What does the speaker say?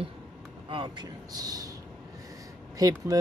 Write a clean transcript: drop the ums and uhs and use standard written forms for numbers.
Options. Paper